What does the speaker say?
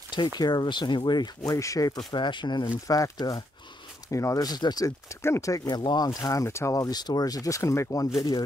take care of us in any way, shape, or fashion. And in fact, you know, it's going to take me a long time to tell all these stories. I'm just going to make one video.